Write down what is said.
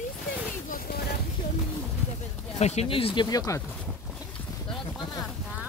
Είστε λίγο τώρα που χιονίζει, ρε παιδιά. Θα χιονίζει και πιο κάτω. Τώρα το πάμε αργά.